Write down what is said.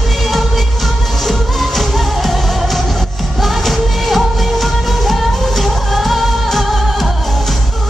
The only one that you'll ever love. Like I'm the only one who knows your heart.